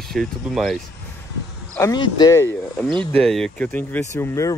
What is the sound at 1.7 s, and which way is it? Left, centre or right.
Speech, centre.